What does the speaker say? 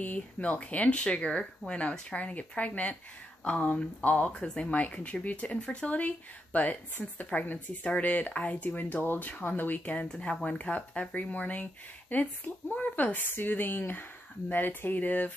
Milk and sugar when I was trying to get pregnant, all because they might contribute to infertility. But since the pregnancy started, I do indulge on the weekends and have one cup every morning. And it's more of a soothing, meditative.